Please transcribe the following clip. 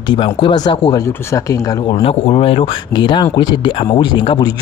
Ddiba. Nkwebazaako webali gyotuusaako engalo olunaku olwaleero, ng'era nkuleetedde amawulire nga bulijjo.